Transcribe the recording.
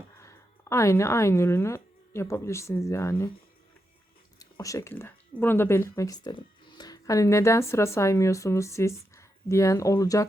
Aynı ürünü yapabilirsiniz yani. O şekilde. Bunu da belirtmek istedim. Hani neden sıra saymıyorsunuz siz diyen olacak.